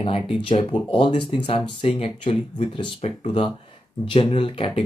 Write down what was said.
NIT Jaipur. All these things I'm saying actually with respect to the general category.